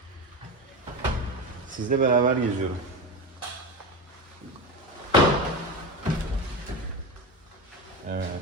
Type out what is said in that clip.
Sizle beraber geziyorum. Evet.